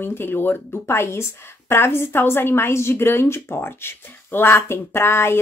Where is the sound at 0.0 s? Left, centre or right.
Left.